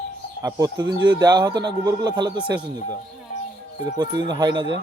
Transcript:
আর প্রতিদিন যদি দেওয়া হতো না গোবরগুলো, তাহলে তো শেষ হয়ে যেত, কিন্তু প্রতিদিন হয় না যে।